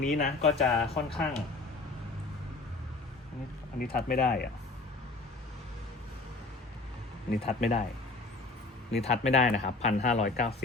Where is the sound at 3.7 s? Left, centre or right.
Left.